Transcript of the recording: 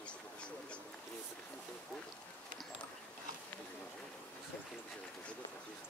Tiene que ser vosotros, porque es.